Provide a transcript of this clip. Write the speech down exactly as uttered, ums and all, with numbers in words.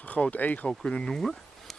Groot ego kunnen noemen.